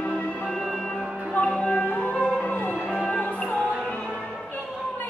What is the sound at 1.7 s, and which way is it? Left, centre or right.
Music, left.